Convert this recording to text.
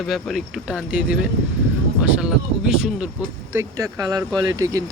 ব্যাপার একটু টান দিয়ে দিবেন। মাশাআল্লাহ খুবই সুন্দর, প্রত্যেকটা কালার কোয়ালিটি কিন্তু।